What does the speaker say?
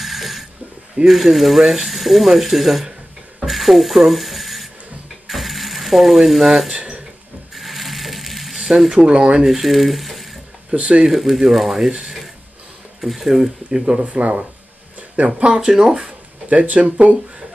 Using the rest almost as a fulcrum, following that central line as you perceive it with your eyes until you've got a flower. Now, parting off, dead simple.